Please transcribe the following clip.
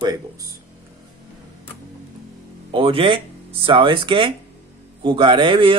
Juegos. Oye, ¿sabes qué? Jugaré.